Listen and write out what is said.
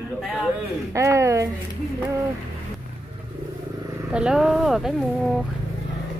Hello, bé mù.